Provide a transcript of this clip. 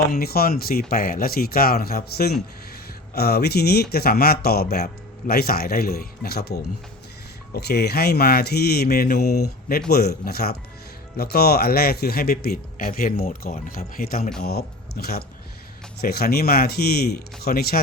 อง Nikon Z8 และ Z9 นะครับ ซึ่ง วิธีนี้จะสามารถต่อแบบไร้สายได้เลยนะครับผม โอเค ให้มาที่เมนู Network นะครับ แล้วก็อันแรกคือให้ไปปิด Airplane Mode ก่อนนะครับ ให้ตั้งเป็น Off นะครับ เสร็จคราวนี้มาที่ Connection.